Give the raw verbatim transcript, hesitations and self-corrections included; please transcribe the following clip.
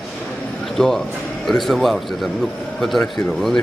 Хто рисувався там, ну, фотографував, вони.